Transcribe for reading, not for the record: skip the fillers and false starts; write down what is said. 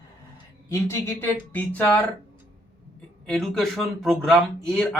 Integrated teacher education programme এর।